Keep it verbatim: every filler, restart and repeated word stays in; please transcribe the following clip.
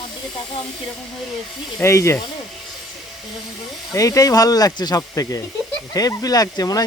আমার দিকে তাকাও, আমি কিরকম হয়ে রয়েছি। এই যে। বলে এরকম করে। এইটাই ভালো লাগছে সব থেকে, হেভি লাগছে মনে হয়।